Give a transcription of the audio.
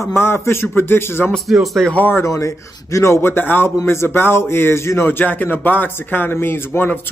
My official predictions, I'm gonna still stay hard on it. You know, what the album is about is, you know, Jack in the Box, it kind of means one of